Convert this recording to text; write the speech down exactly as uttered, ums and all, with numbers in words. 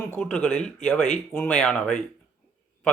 கூற்றுகளில் எவை உண்மையானவை?